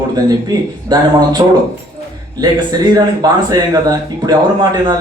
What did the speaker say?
అని చెప్పి దాన్ని మనం చూడం. లేక శరీరానికి బానిసయ్యాం కదా, ఇప్పుడు ఎవరి మాట వినాలి?